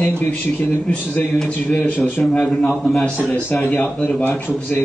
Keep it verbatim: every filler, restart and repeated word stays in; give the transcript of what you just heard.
En büyük şirketin üst düzey yöneticileriyle çalışıyorum. Her birinin altında Mercedesler, yatları var. Çok güzel.